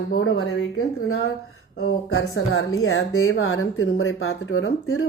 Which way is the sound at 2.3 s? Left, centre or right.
Left.